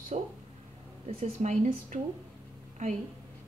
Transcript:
So this is minus 2i.